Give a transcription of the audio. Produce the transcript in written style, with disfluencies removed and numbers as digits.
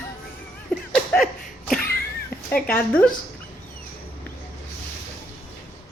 কার দোষ?